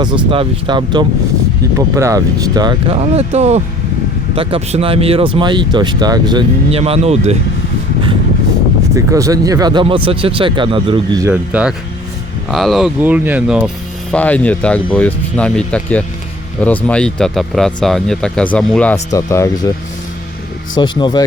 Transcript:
Zostawić tamtą i poprawić, tak? Ale to taka przynajmniej rozmaitość, tak? Że nie ma nudy. Tylko że nie wiadomo, co cię czeka na drugi dzień, tak? Ale ogólnie no fajnie, tak? Bo jest przynajmniej takie rozmaita ta praca, a nie taka zamulasta, tak? Że coś nowego.